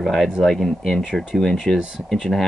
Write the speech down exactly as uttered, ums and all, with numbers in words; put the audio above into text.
Provides like an inch or two inches, inch and a half.